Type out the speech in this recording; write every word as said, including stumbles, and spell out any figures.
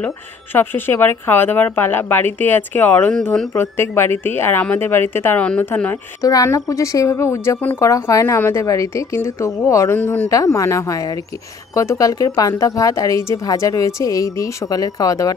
সবশেষে এবারে খাওয়া দাওয়ার পালা। বাড়িতে আজকে অরন্ধন প্রত্যেক বাড়িতেই, আর আমাদের বাড়িতে তার অন্যথা নয়। তো রান্না পুজো সেইভাবে উদযাপন করা হয় না আমাদের বাড়িতে, কিন্তু তবুও অরন্ধনটা মানা হয় আর কি। গতকালকের পান্তা ভাত আর এই যে ভাজা রয়েছে, এই দিয়েই সকালের খাওয়া দাওয়া।